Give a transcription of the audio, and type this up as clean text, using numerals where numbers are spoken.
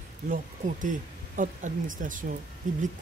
Lè w konte ant administrasyon piblik.